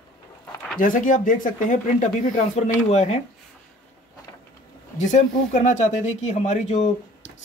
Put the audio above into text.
जैसा कि आप देख सकते हैं प्रिंट अभी भी ट्रांसफ़र नहीं हुआ है, जिसे हम प्रूव करना चाहते थे कि हमारी जो।